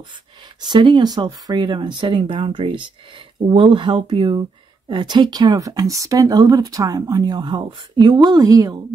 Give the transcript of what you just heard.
Setting yourself freedom and setting boundaries will help you take care of and spend a little bit of time on your health. You will heal.